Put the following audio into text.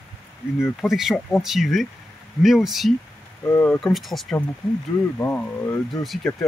Une protection anti-UV, mais aussi, comme je transpire beaucoup, de aussi capter.